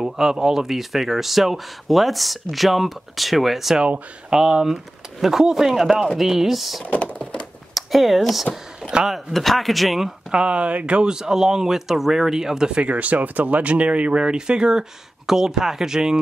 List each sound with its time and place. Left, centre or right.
0.0 s speech: centre
6.9 s a sound: left
7.7 s speech: centre
10.3 s speech: right
12.7 s speech: right; by 16.2 s centre